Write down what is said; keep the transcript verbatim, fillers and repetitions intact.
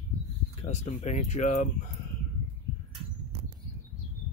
Custom paint job.